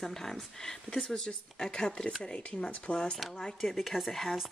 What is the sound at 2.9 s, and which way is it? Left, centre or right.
Speech, left.